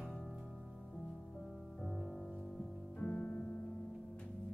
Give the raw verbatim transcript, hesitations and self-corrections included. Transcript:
(no speech)